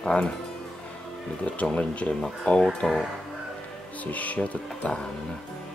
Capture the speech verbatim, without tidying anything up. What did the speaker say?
Cá này, mình cái trồng lên chơi mà câu tổ xí xe tạt tàn nè.